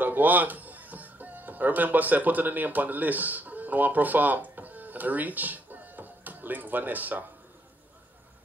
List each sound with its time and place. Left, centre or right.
0.0 s speech: right